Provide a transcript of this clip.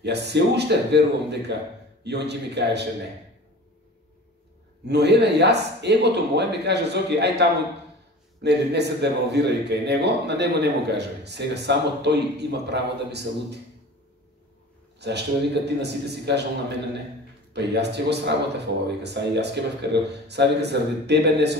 Јас сѐ уште верувам дека и он ќе ми кажеше не. Но еве јас, егото мое ми кажа: „Зоки, ај таму, нели, не се девалвирај кај него, на него не му кажувај.“ Сега само тој има право да ми се лути. Зашто бе, вика, ти на сите си кажал, на мене не? Па и јас ќе го сработев ова, вика, са и јас ќе бев кариера. Са, вика, заради тебе не сум.